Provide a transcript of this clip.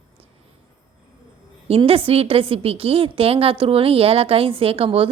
இந்த ஸ்வீட் ரெசிபிக்கு தேங்காய் துருவலும் ஏலக்காயும் சேர்க்கும் போது